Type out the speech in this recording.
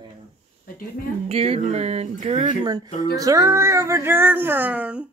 A dude man? Dude man. Dude man. Survey of a dude man.